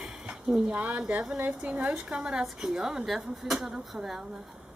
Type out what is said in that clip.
Ja, Devin heeft hier een heus kameraadski hoor, want Devin vindt dat ook geweldig.